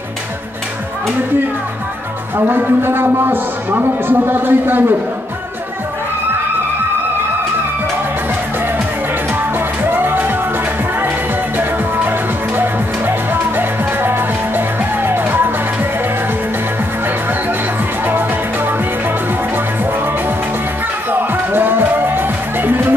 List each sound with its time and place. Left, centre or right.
2.3 s a man's voice: right
9.8 s music: right
12.5 s music: right
21.1 s music: right